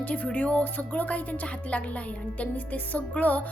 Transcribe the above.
त्यांचे व्हिडिओ सगळं काही त्यांच्या हाती लागलेलं आहे आणि त्यांनी ते सगळं.